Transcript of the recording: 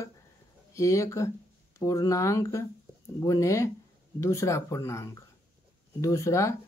एक पूर्णांक गुने दूसरा पूर्णांक, दूसरा।